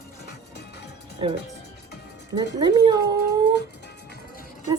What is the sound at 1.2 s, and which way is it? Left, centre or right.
Speech, centre.